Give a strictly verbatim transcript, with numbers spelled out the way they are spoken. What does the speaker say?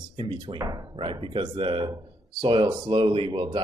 In between, right? Because the soil slowly will